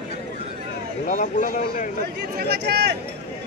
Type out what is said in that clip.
গোলাদা গোলাদা হলে।